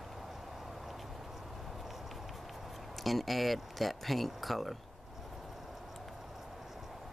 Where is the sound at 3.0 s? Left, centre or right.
Centre.